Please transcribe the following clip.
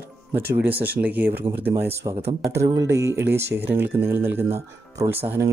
മറ്റു വീഡിയോ സെഷനിലേക്ക് ഏവർക്കും ഹൃദ്യമായ സ്വാഗതം. നാട്ടറിവുകളുടെ ഈ എളിയ ശേഖരങ്ങൾക്ക് നിങ്ങൾ നൽകുന്ന പ്രോത്സാഹനങ്ങൾ.